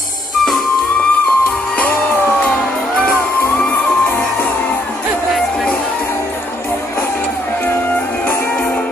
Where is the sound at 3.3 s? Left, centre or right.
Left.